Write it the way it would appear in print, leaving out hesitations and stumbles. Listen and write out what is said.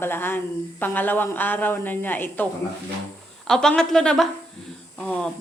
Balahan. Pangalawang araw na niya ito. Pangatlo. Oh, pangatlo na ba? Oh,